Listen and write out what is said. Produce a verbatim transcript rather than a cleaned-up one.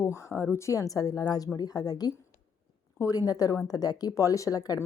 ರುಚಿ ಅನ್ಸೋದಿಲ್ಲ ರಾಜಮುಡಿ. ಹಾಗಾಗಿ ಊರಿಂದ ತರುವಂಥದ್ದೇ ಅಕ್ಕಿ, ಪಾಲಿಶ್ ಎಲ್ಲ ಕಡಿಮೆ.